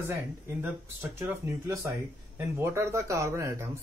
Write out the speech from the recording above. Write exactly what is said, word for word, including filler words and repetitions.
Present in the structure of nucleoside, then what are the carbon atoms?